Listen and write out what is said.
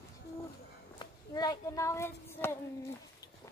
Like now it's.